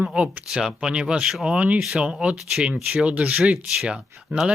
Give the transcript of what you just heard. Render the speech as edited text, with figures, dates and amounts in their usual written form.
Obca, ponieważ oni są odcięci od życia.